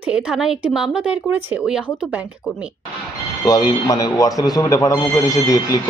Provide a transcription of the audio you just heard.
থানায় একটি মামলা দায়ের করেছে ওই আহত ব্যাংক কর্মী। তো আমি মানে হোয়াটসঅ্যাপে ছবিটা পাঠাবো, নিচের দিকে ক্লিক।